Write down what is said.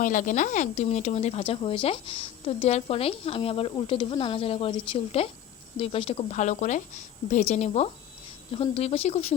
লাগে না, 1-2 মিনিটের মধ্যে ভাজা হয়ে যায়। তো দেওয়ার পরেই আমি আবার উল্টে দেবো, নাড়াচাড়া করে দিচ্ছি উল্টে। দুই পাশটা খুব ভালো করে ভেজে নেব। যখন দুই পাশে খুব